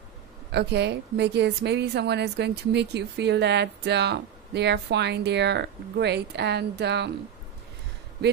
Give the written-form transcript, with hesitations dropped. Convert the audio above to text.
Okay, because maybe someone is going to make you feel that they are fine, they are great, and